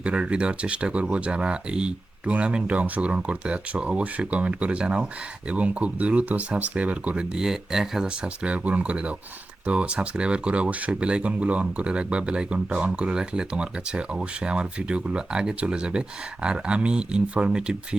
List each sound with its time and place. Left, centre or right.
0.0 s speech: centre
7.3 s speech: centre